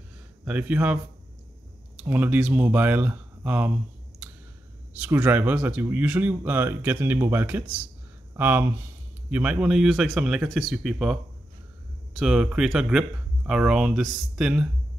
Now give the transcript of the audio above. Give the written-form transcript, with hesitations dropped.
Now if you have one of these mobile screwdrivers that you usually get in the mobile kits, you might want to use like something like a tissue paper to create a grip around this thin